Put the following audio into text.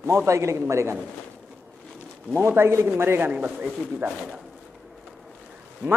मौत आएगी लेकिन मरेगा नहीं, मौत आएगी लेकिन मरेगा नहीं, बस ऐसे ही पीता रहेगा।